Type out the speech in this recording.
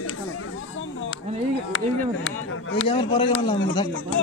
এই গেমের পরে কেমন লাগবে?